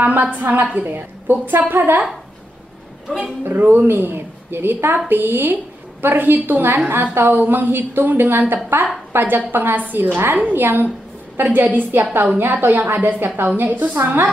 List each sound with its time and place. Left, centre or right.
0.0 s a woman's voice: right
3.4 s a woman's voice: right
4.9 s a woman's voice: right
11.3 s a woman's voice: right